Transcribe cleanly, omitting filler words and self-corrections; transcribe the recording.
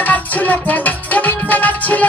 নাচছিল কেন, জমিনটা নাচছিল।